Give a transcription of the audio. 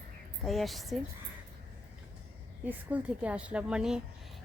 তাই আসছি। স্কুল থেকে আসলাম, মানে।